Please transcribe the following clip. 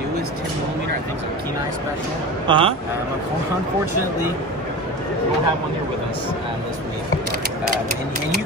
Newest 10 millimeter, I think, is our Kenai special. Uh-huh. Unfortunately, we don't have one here with us this week. And you